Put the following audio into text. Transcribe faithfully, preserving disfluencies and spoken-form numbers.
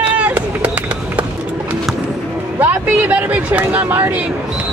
Rafi, you better be cheering on Marty.